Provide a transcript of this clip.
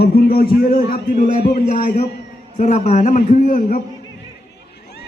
ขอบคุณกองเชียร์ด้วยครับที่ดูแลผู้บรรยายครับสำหรับน้ำมันเครื่องครับ